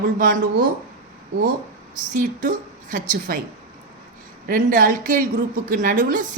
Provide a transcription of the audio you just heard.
Double bond O O C2H5. ரெண்டு alkyl குரூப்புக்கு நடுவில்.